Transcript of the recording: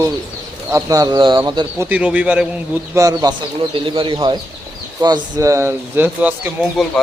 আপনার আমাদের প্রতি রবিবার এবং বুধবার বাচ্চাগুলো ডেলিভারি হয়। তো আজ যেহেতু আজকে মঙ্গলবার।